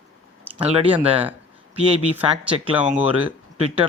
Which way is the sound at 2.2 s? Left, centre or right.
Centre.